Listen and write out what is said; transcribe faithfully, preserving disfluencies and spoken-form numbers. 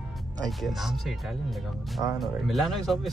I guess. नाम से Italian लगा मुझे। हाँ, no, right. Milano is.